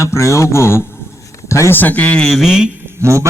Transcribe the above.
પ્રયોગો થઈ શકે એવી મોબાઈલ.